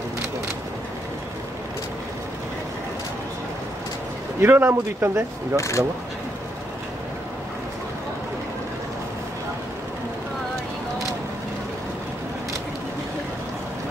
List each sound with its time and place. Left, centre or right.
4.4 s speech: right
5.6 s speech: left